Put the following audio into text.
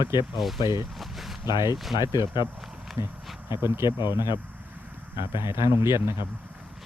เก็บเอาไป หลายหลายเติบครับนี่ให้เพิ่นเก็บเอานะครับ ไปให้ทางโรงเรียนนะครับ